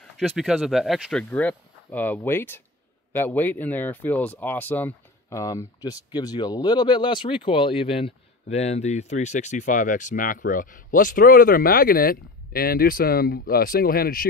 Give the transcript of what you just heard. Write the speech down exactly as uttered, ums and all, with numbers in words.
Just because of the extra grip uh, weight. That weight in there feels awesome. Um, just gives you a little bit less recoil even than the three sixty-five X Macro. Let's throw another mag in it and do some uh, single-handed shooting.